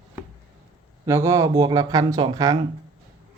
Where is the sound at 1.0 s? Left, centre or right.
Centre.